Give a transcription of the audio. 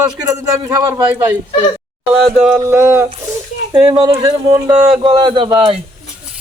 করে যদি আমি খাবার পাই ভাই, গলায় দেওয়া আল্লাহ, এই মানুষের মনটা গলায় দেওয়া ভাই।